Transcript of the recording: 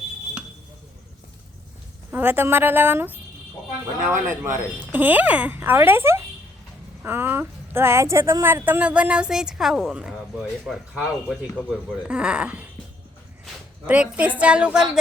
હવે તમારે લાવવાનું? બનાવવાના જ મારે છે. હે, આવડે છે? હા, તો આજે તમારે તમે બનાવશો એ જ ખાવું અમે. હા, એકવાર ખાવ પછી ખબર પડે. હા, પ્રેક્ટિસ ચાલુ કરી.